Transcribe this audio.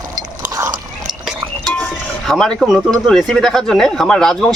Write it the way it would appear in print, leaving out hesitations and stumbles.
হামার এরকম নতুন নতুন রেসিপি দেখার জন্য হামার রাজবংশী।